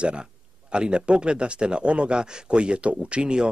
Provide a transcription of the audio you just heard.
Ali ne pogledaste na onoga koji je to učinio.